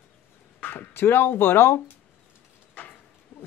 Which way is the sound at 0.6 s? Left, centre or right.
Left.